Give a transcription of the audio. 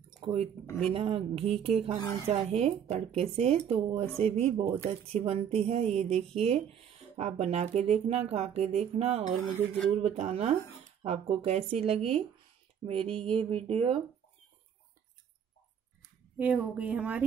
कोई बिना घी के खाना चाहे तड़के से तो वैसे भी बहुत अच्छी बनती है। ये देखिए, आप बना के देखना, खा के देखना और मुझे ज़रूर बताना आपको कैसी लगी मेरी ये वीडियो। ये हो गई हमारी।